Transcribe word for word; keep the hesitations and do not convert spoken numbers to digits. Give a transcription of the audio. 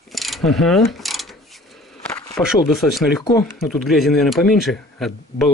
Угу. Пошел достаточно легко, но тут грязи, наверное, поменьше от болота.